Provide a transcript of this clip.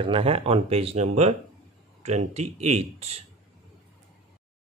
करना है on page number 28।